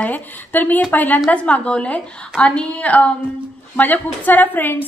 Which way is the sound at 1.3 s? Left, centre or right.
Left.